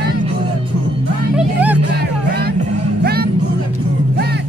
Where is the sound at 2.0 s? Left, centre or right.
Right.